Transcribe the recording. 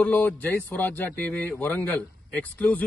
లో జై స్వరాజ్య TV Warangal exclusive.